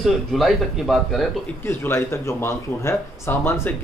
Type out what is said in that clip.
जुलाई तक की बात करें तो 21 जुलाई तक जो मानसून है सामान्य से।